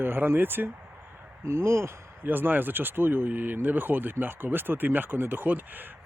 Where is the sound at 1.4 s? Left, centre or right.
Right.